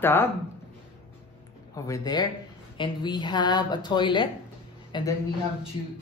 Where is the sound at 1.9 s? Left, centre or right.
Centre.